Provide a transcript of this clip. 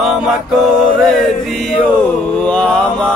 ক্ষমা করে দিও।